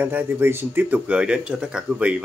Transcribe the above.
Thái TV xin tiếp tục gửi đến cho tất cả quý vị.